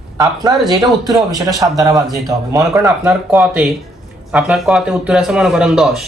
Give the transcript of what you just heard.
আপনার যেটা উত্তর হবে সেটা 7 দ্বারা ভাগ যেতে হবে। মনে করেন আপনার কতে উত্তর আছে মনে করেন 10।